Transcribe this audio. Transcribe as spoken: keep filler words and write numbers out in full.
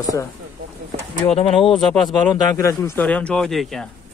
Bu yoqda mana u zapas balon, domkrat ключ lari ham joyida ekan.